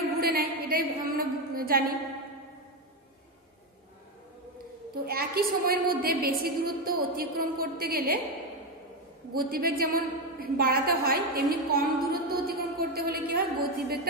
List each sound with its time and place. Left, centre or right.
0.2 s a woman's voice: right
4.6 s a woman's voice: right
9.3 s a woman's voice: right